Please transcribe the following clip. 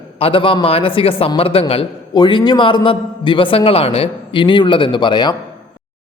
അഥവാ മാനസിക സമ്മർദ്ദങ്ങൾ ഒഴിഞ്ഞു മാറുന്ന ദിവസങ്ങളാണ് ഇനിയുള്ളതെന്ന് പറയാം.